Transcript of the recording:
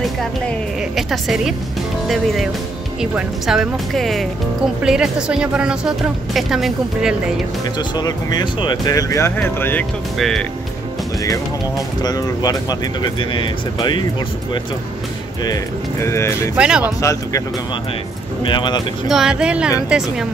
Dedicarle esta serie de videos. Y bueno, sabemos que cumplir este sueño para nosotros es también cumplir el de ellos. Esto es solo el comienzo, este es el viaje, el trayecto. Cuando lleguemos vamos a mostrar los lugares más lindos que tiene ese país y por supuesto el edificio más alto, que es lo que más me llama la atención. No adelantes, mi amor.